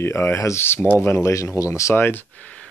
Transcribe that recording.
It has small ventilation holes on the sides.